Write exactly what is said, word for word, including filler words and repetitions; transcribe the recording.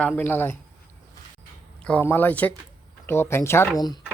การเป็นอะไร ก็มาไล่เช็คตัวแผงชาร์จผม